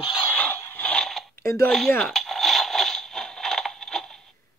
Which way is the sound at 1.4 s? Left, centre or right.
Left.